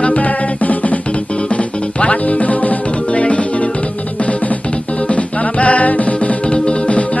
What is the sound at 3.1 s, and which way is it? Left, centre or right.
Music, left.